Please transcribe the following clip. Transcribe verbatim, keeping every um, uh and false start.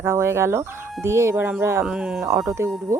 হয়ে গেল, দিয়ে এবার আমরা অটোতে উঠবো।